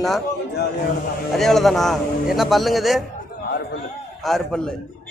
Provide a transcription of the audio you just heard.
அதே வேலை தானா? என்ன பல்லுங்க இது? 6 பல்லு. 6 பல்லு.